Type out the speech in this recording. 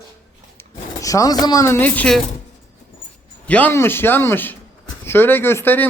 Şanzımanın içi yanmış yanmış. Şöyle göstereyim.